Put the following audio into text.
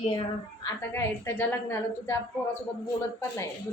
आता काय, त्याच्या लग्नाला तू त्या पोरासोबत बोलत पण नाही.